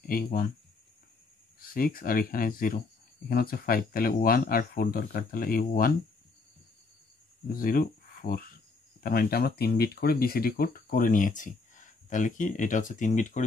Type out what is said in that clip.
এই 1 6 আর এখানে 0, এখানে হচ্ছে 5, তাহলে 1 আর 4 দরকার, তাহলে এই 1 0 4, তার মানে এটা আমরা 3 বিট করে বিসিডি কোড করে নিয়েছি। তাহলে কি এটা হচ্ছে 3 বিট করে।